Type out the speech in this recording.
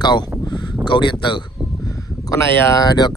Cầu điện tử. Con này được.